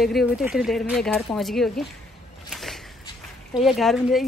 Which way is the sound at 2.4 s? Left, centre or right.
Centre.